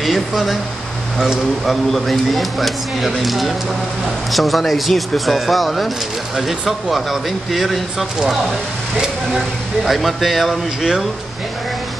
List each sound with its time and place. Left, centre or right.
0.0 s speech: centre
1.7 s speech: centre
8.9 s speech: centre
9.8 s speech: centre